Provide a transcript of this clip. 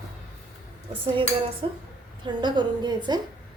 असं हे जरासं थंड करून घ्यायचं आहे.